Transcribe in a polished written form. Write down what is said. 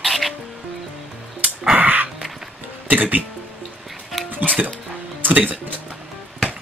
ああ、でかいピン。映ってた。作ってください。